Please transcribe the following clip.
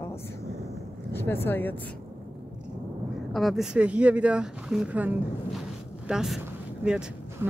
Aus. Ich wässer jetzt. Aber bis wir hier wieder hin können, das wird